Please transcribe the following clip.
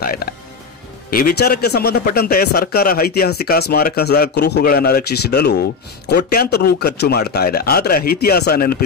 ಇದೆ. ಈ ವಿಚಾರಕ್ಕೆ ಸಂಬಂಧಪಟ್ಟಂತೆ ಸರ್ಕಾರ ಐತಿಹಾಸಿಕ ಸ್ಮಾರಕದ ಕುರುಹುಗಳನ್ನು ರಕ್ಷಿಸಿಡಲು ಕೋಟ್ಯಾಂತರ ರು ಖರ್ಚು ಮಾಡ್ತಾ ಇದೆ. ಆದರೆ ಇತಿಹಾಸ ನೆನಪಿ.